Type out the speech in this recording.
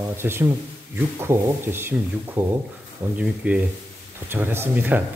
제16호 원주민교회에 도착을 했습니다.